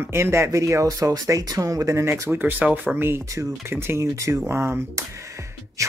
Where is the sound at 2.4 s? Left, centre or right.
Right.